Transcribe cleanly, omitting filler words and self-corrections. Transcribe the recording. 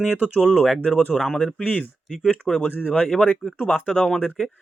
নিয়ে তো চললো 1-1.5 বছর, আমাদের প্লিজ রিকোয়েস্ট করে বলছি যে ভাই এবার একটু বাঁচতে দাও আমাদেরকে।